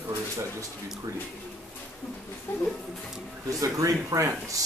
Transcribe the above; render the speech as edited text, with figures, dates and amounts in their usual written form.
Or is that just to be pretty? There's the green print.